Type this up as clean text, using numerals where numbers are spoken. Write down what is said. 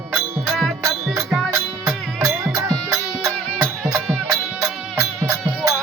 ஏ தத்தி காளி.